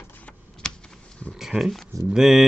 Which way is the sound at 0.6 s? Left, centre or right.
Centre.